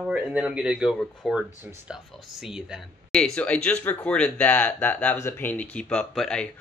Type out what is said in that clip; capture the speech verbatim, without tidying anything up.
And then I'm gonna go record some stuff. I'll see you then. Okay, so I just recorded that. That, that was a pain to keep up, but I